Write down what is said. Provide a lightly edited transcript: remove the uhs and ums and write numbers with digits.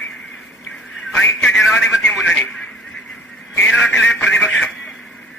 ഐക്യ ജനാധിപത്യ മുന്നണി, കേരളത്തിലെ പ്രതിപക്ഷം.